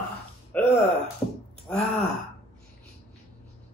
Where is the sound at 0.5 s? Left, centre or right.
Centre.